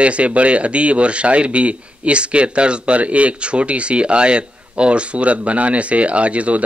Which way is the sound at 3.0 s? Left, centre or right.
Right.